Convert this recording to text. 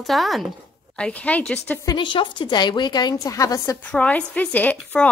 Done. Okay, just to finish off today, we're going to have a surprise visit from